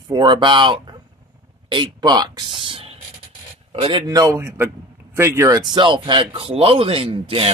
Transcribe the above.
for about $8. But I didn't know the figure itself had clothing damage.